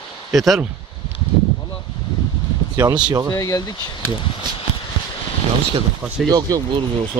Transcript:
Yeter mi? Valla Yanlış ya. Şeye geldik. Yanlış geldim. Kaçaya Yok yok, buluruz.